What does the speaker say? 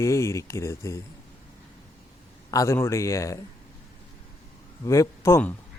இருக்கிறது. அதனுடைய வெப்பம்.